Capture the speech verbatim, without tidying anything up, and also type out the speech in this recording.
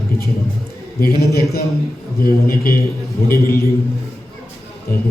কিছু না। এখানে দেখতাম যে অনেকে বডি বিল্ডিং, তারপর।